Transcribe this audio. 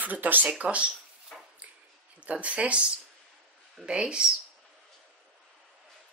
Frutos secos. Entonces, ¿veis?